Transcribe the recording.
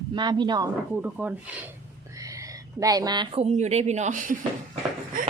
มาพี่น้องทุกผู้ทุกคน ได้มาคุ้มอยู่ได้พี่น้อง.